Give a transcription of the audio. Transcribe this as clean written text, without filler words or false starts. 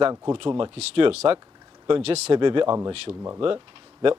Kurtulmak istiyorsak önce sebebi anlaşılmalı ve